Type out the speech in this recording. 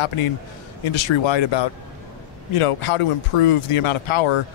Happening industry-wide about, you know, how to improve the amount of power.